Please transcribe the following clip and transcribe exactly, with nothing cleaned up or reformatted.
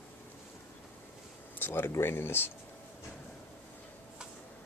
It's a lot of graininess.